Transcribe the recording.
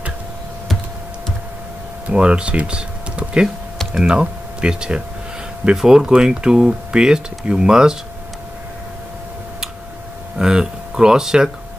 Water seeds. Okay, and now paste here. Before going to paste, you must cross check.